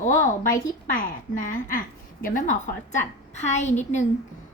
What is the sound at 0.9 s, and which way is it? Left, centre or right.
A woman's voice, left.